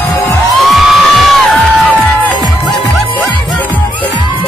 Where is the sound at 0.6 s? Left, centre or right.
Centre.